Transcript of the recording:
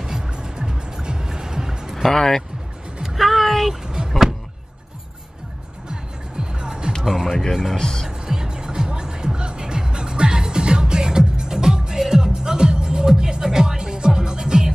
Hi. Hi. Oh my goodness.